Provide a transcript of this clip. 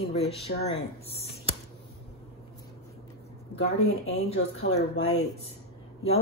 Reassurance. Guardian angels, color white. Y'all.